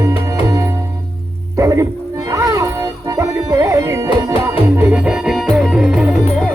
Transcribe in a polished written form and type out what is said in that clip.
తొలగిపోయిందయ్యా.